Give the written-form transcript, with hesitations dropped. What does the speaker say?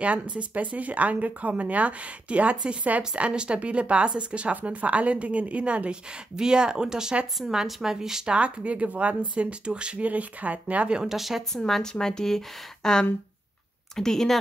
ernten. Sie ist bei sich angekommen, ja. Die hat sich selbst eine stabile Basis geschaffen und vor allen Dingen innerlich. Wir unterschätzen manchmal, wie stark wir geworden sind durch Schwierigkeiten, ja. Wir unterschätzen manchmal die innere